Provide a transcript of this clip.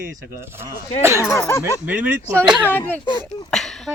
सगळं हा मिळमिळीत फोटो.